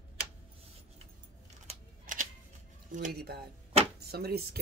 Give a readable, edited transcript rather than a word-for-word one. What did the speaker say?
Really bad. Somebody's scared.